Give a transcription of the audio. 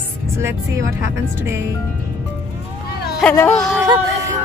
So let's see what happens today. Hello.